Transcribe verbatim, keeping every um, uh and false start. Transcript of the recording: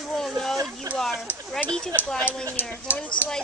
Will know you are ready to fly when your horn slides.